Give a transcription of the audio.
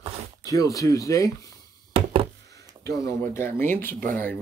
Till Tuesday. Don't know what that means, but I